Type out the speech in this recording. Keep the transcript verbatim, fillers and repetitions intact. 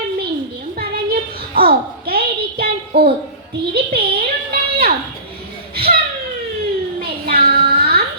മിണ്ടിയും പറഞ്ഞും ഒക്കെ ഇരിക്കാൻ ഒത്തിരി പേരുണ്ടല്ലോ. ഹം, എല്ലാം.